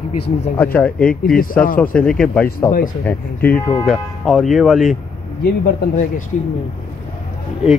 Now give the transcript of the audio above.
Piece मिल सकते। अच्छा, एक पीस 700 से लेके 2200 तक है। ठीक हो गया। और ये वाली? ये भी बर्तन रहेगा स्टील में। एक।